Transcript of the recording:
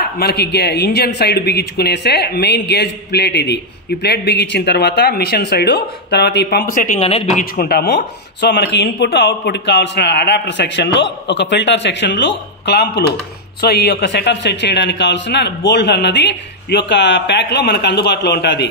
మనకి engine side బిగించుకునేసే main gauge plate ఇది. ఈ ప్లేట్ బిగించిన తర్వాత మిషన్ సైడు, తర్వాత ఈ పంప్ సెట్టింగ్ అనేది బిగించుకుంటాము. సో మనకి ఇన్పుట్ అవుట్పుట్ కావాల్సిన అడాప్టర్ సెక్షన్లు, ఒక ఫిల్టర్ సెక్షన్లు, క్లాంపులు. సో ఈ యొక్క సెటప్ సెట్ చేయడానికి కావాల్సిన బోల్ట్ అన్నది ఈ యొక్క ప్యాక్లో మనకు అందుబాటులో ఉంటుంది.